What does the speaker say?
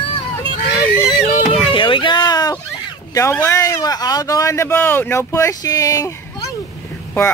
Here we go. Don't worry, we'll all go on the boat. No pushing. We're